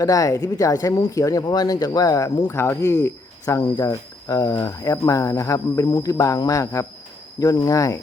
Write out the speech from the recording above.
ก็ได้ที่พี่จ่าใช้มุ้งเขียวเนี่ยเพราะว่าเนื่องจากว่ามุ้งขาวที่สั่งจาก แอปมานะครับ มันเป็นมุ้งที่บางมากครับย่นง่าย